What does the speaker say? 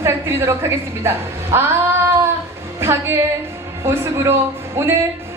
부탁드리도록 하겠습니다. 아, 닭의 모습으로 오늘.